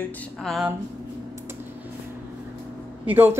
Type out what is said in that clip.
You go